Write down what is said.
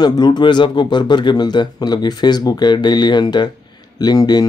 ब्लूटवेयर्स आपको भर भर के मिलते हैं, मतलब कि फेसबुक है, डेली हंट है, लिंक्डइन।